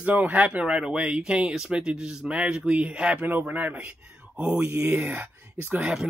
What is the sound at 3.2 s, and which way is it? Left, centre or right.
Speech, right.